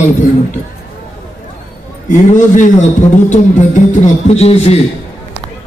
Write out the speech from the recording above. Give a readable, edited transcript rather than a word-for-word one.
పైన ఉంటాయి. ఈరోజు ప్రభుత్వం పెద్ద ఎత్తున అప్పు చేసి.